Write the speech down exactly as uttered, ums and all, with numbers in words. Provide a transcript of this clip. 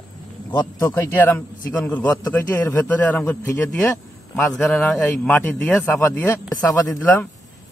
গর্ত কেটে আরাম চিকন করে গর্ত কেটে এর ভেতরে আরাম করে ফেলে দিয়ে মাঝখানে এই মাটি দিয়ে চাপা দিয়ে চাপা দিয়ে দিলাম।